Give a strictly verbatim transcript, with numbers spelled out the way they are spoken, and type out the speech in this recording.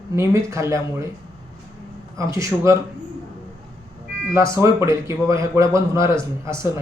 नियमित खाल्ल्यामुळे आमची शुगरला सवय पडेल की बाबा ह्या गोळ्या बंद होणारच नाही, असं नाही.